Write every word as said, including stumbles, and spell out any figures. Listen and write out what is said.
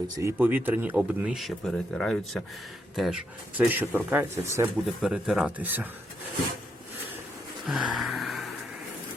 І повітряні обднища перетираються теж. Все, що торкається, все буде перетиратися.